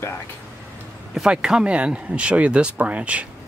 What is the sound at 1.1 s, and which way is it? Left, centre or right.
Speech, centre.